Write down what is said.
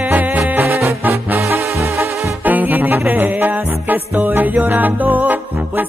Y ni creas que estoy llorando, pues.